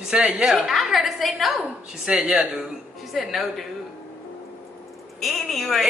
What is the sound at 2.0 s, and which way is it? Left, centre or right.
Speech, centre.